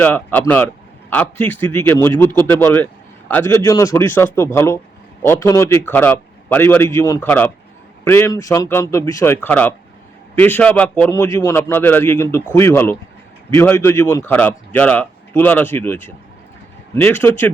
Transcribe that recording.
আপনার আর্থিক স্থিতিকে মজবুত করতে পারবে। আজকের জন্য শরীর স্বাস্থ্য ভালো, অর্থনৈতিক খারাপ, পারিবারিক জীবন খারাপ, প্রেম সংক্রান্ত বিষয় খারাপ, পেশা বা কর্মজীবন আপনাদের আজকে কিন্তু খুবই ভালো, বিবাহিত জীবন খারাপ যারা তুলা রাশি রয়েছেন। নেক্সট হচ্ছে।